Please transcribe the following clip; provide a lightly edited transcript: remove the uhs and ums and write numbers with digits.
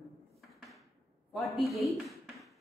48.